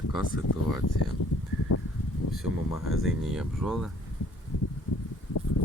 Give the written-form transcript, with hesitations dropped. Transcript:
Така ситуація. У всьому магазині є бджоли.